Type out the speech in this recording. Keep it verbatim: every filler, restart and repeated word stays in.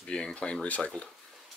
Being plain recycled.